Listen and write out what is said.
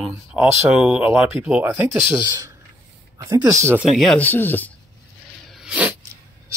Also, a lot of people, I think this is a thing. Yeah, this is.